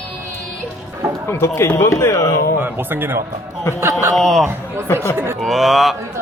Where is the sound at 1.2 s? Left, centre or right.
Left.